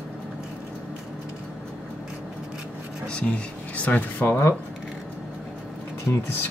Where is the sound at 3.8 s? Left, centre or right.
Left.